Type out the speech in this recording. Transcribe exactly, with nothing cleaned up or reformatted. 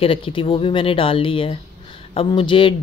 रखी थी, वो भी मैंने डाल ली है। अब मुझे।